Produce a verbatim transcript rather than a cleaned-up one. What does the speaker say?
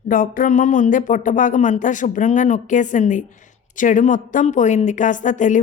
డాక్టరమ్మ ముందే పొట్టభాగం అంతా శుభ్రంగా నొక్కేసింది. చెడు మొత్తం పోయింది. కాస్త తెలివి.